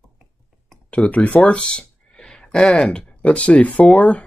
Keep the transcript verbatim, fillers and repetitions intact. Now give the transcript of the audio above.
to the three fourths. And let's see, four.